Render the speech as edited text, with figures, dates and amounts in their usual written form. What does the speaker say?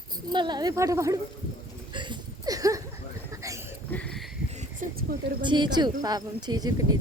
మళ్ళీ అదే పాట పాడు. చచ్చిపోతారు. చీచు పాపం, చీచుకు.